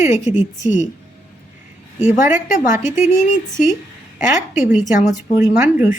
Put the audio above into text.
রেখে দিচ্ছি। এবার একটা বাটিতে নিয়ে নিচ্ছি 1 টেবিল চামচ পরিমাণ রসুন।